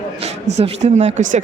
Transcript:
Завжди вона якось як.